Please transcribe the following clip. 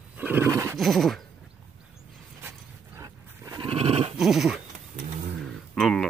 No.